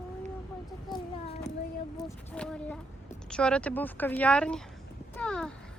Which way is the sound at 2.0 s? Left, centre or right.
Centre.